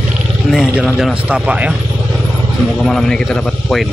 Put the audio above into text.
Nih jalan-jalan setapak ya. Semoga malam ini kita dapat poin.